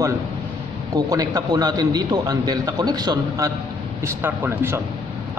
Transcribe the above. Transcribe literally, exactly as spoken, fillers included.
Kukonekta po natin dito ang delta connection at star connection.